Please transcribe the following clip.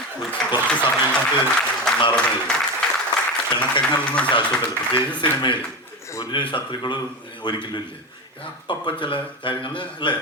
കുറച്ച് സമയം കൊണ്ട് മാറുന്നില്ല. പിണക്കങ്ങളൊന്നും ശാശ്വതമല്ല. പ്രത്യേകിച്ച് സിനിമയിൽ ഒരു ശത്രുക്കളും ഒരിക്കലും ഇല്ല. അപ്പപ്പ ചില കാര്യങ്ങൾ അല്ലേ?